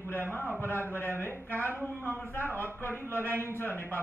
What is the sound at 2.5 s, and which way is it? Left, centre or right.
A man's voice, right.